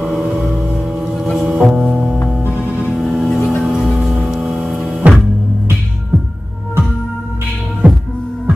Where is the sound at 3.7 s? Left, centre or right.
Centre.